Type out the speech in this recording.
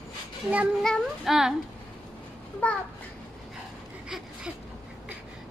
Num num. Ah. Bop.